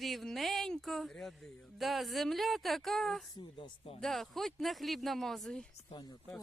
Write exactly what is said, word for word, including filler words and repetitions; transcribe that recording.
Рівненько. Ряди. Да, земля така. Отсюда стань. Да, хоч на хліб намазуй. Стань отак.